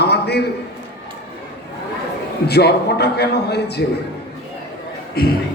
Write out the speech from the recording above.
আমাদের জন্মটা কেন হয়েছে?